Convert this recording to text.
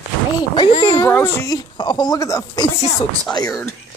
Are you being grouchy? Oh, look at that face. He's so tired.